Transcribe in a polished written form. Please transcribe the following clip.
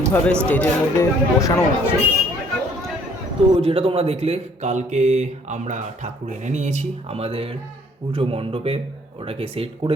ভাবে স্টেজের মধ্যে বসানো হচ্ছে। তো যেটা তোমরা দেখলে, কালকে আমরা ঠাকুর এনে নিয়েছি আমাদের পুজো মণ্ডপে, ওটাকে সেট করে।